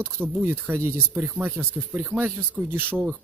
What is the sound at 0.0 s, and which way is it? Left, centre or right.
Speech, right.